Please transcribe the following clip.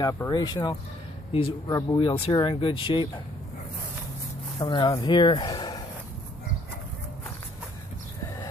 Operational. These rubber wheels here are in good shape. Coming around here.